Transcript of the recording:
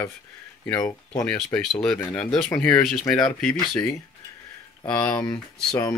You know, plenty of space to live in. And this one here is just made out of PVC. Some